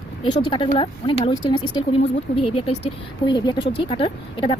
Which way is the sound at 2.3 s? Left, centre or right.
Left.